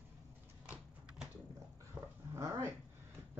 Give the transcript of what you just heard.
Doing that card. All right.